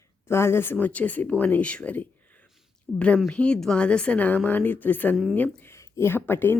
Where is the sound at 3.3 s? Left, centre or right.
Centre.